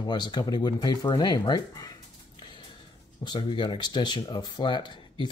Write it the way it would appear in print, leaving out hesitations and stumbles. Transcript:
Otherwise, the company wouldn't pay for a name, right? Looks like we got an extension of flat.